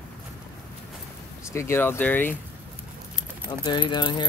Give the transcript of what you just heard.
Just gonna get all dirty. All dirty down here.